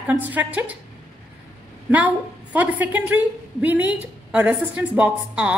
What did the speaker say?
Constructed. Now for the secondary, we need a resistance box R.